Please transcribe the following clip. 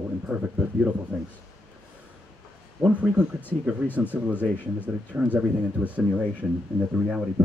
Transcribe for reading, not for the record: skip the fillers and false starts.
Imperfect but beautiful things. One frequent critique of recent civilization is that it turns everything into a simulation and that the reality